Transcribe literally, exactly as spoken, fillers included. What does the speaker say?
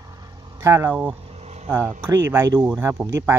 ถ้าเรา คลี่ใบดูนะครับผมที่ปลาย